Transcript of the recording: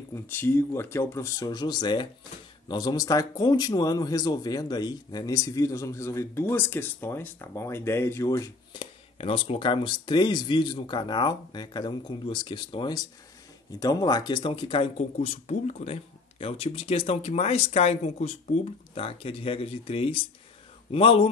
Contigo, aqui é o professor José. Nós vamos estar continuando resolvendo aí, né? Nesse vídeo nós vamos resolver duas questões, tá bom? A ideia de hoje é nós colocarmos três vídeos no canal, né? Cada um com duas questões. Então vamos lá, a questão que cai em concurso público, né? É o tipo de questão que mais cai em concurso público, tá? Que é de regra de três. Um aluno